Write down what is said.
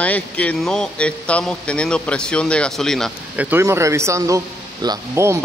Es que no estamos teniendo presión de gasolina. Estuvimos revisando las bombas.